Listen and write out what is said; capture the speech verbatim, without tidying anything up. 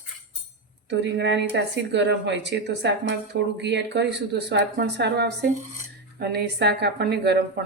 તો રીંગણાની તાસીર ગરમ હોય છે, તો શાકમાં થોડું ઘી એડ કરીશું તો સ્વાદ પણ સારો આવશે અને શાક આપણને ગરમ પણ.